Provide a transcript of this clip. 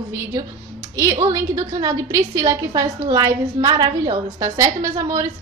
Vídeo. E o link do canal de Priscila, que faz lives maravilhosas, tá certo, meus amores?